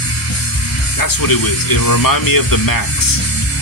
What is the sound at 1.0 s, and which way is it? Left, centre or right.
Speech, left.